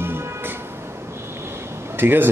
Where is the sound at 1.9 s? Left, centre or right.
Right.